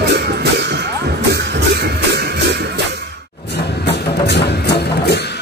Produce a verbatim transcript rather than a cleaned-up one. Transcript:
(no speech)